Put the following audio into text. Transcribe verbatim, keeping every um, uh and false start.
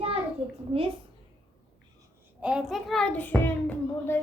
Hareketimiz. Ee, tekrar düşünün, burada.